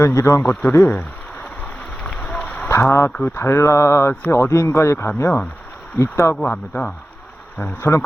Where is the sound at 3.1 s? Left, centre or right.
Left.